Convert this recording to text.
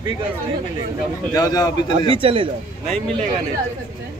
जाओ जाओ, अभी चले। अभी चले जाओ। नहीं मिलेगा, नहीं।